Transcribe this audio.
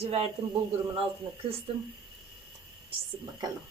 Verdim. Bulgurumun altını kıstım. Pişsin bakalım.